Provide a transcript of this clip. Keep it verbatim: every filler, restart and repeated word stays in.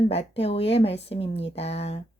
마태오의 말씀입니다.